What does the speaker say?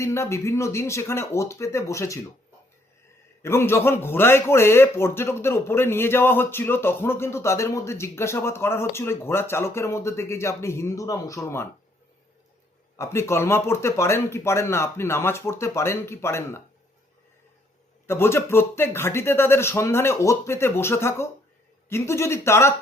না, বিভিন্ন দিন সেখানে ওত পেতে বসেছিল। এবং যখন ঘোড়ায় করে পর্যটকদের ওপরে নিয়ে যাওয়া হচ্ছিল, তখনও কিন্তু তাদের মধ্যে জিজ্ঞাসাবাদ করা হচ্ছিল ওই ঘোড়া চালকের মধ্যে থেকে যে আপনি হিন্দু না মুসলমান, আপনি কলমা পড়তে পারেন কি পারেন না, আপনি নামাজ পড়তে পারেন কি পারেন না। তা বলছে প্রত্যেক ঘাঁটিতে তাদের সন্ধানে ওত পেতে বসে থাকো, কিন্তু যদি তারা